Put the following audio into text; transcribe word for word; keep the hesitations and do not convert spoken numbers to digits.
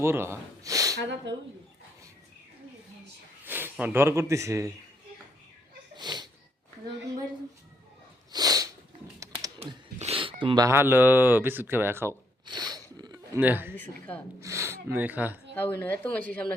বড় আমার ডর করতেছে। তুমি ভালো বিস্কুট খাবে, খাও নে। বিস্কুট খা। নে খা। খাবি না, এত মাসি সামনে।